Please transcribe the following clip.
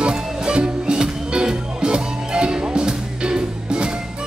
(no speech)